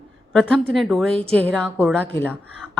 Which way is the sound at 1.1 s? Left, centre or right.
Right.